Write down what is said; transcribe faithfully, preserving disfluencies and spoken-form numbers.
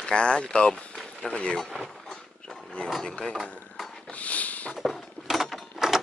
Cá với tôm rất là nhiều, rất là nhiều những cái.